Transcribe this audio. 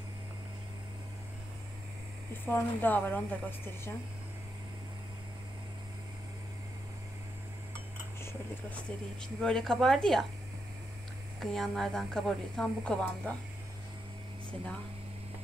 Bir formül daha var, onu da göstereceğim. Şöyle göstereyim. Şimdi böyle kabardı ya. Bakın yanlardan kabarıyor. Tam bu kıvamda. Mesela.